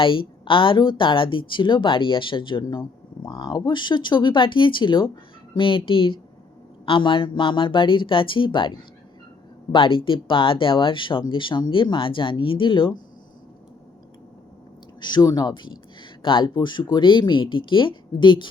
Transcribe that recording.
তাই আরও তাড়া দিচ্ছিল বাড়ি আসার জন্য। মা অবশ্য ছবি পাঠিয়েছিল মেয়েটির, আমার মামার বাড়ির কাছেই বাড়ি। বাড়িতে পা দেওয়ার সঙ্গে সঙ্গে মা জানিয়ে দিল, শোন অভি, কাল পরশু করেই মেয়েটিকে দেখি।